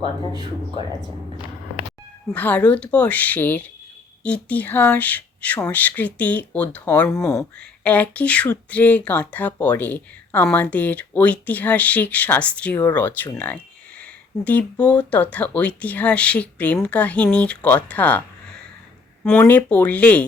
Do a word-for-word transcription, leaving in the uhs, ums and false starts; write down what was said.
কথা শুরু করা যাক। ভারতবর্ষের ইতিহাস, সংস্কৃতি ও ধর্ম একই সূত্রে গাঁথা পড়ে আমাদের ঐতিহাসিক শাস্ত্রীয় রচনায়। দিব্য তথা ঐতিহাসিক প্রেম কাহিনীর কথা মনে পড়লেই।